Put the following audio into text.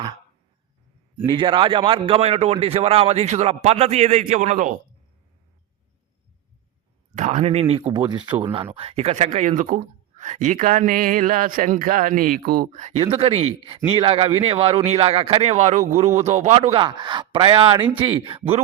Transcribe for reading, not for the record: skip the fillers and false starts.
నిజ రాజమార్గమైనటువంటి శివరామ దీక్షితుల పద్ధతి ఏదైతే ఉన్నదో దానిని నీకు బోధిస్తూ ఉన్నాను. ఇక శంక ఎందుకు? ఇక నేల శంక నీకు ఎందుకని? నీలాగా వినేవారు, నీలాగా కనేవారు గురువుతో పాటుగా ప్రయాణించి గురువు.